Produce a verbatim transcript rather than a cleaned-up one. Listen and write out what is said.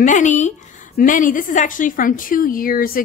Many, many. This is actually from two years ago.